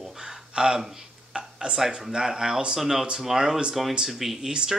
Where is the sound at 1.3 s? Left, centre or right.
Right.